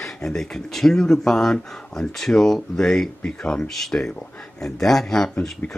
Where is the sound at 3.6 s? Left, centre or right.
Centre.